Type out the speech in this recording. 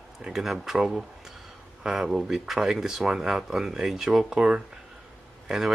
You're gonna have trouble. We'll be trying this one out on a dual core. Anyway.